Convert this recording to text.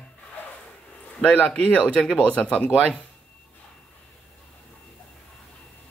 Đây là ký hiệu trên cái bộ sản phẩm của anh.